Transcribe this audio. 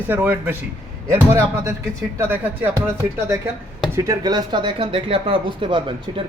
Wait বেশি। এরপরে আপনাদেরকে সিটটা দেখাচ্ছি, আপনারা সিটটা দেখেন, সিটের গ্লাসটা দেখেন, দেখলে আপনারা বুঝতে পারবেন সিটের।